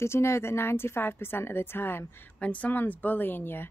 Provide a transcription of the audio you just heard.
Did you know that 95% of the time when someone's bullying you,